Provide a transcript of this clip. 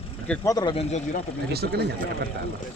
Perché il quadro l'abbiamo già girato. Hai visto che legnata che è per terra?